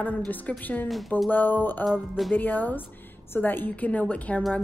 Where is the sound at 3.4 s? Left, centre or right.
Left.